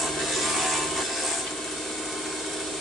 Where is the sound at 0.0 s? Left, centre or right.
Centre.